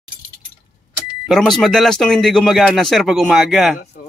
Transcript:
Pero mas madalas tong hindi gumagana, sir, pag umaga.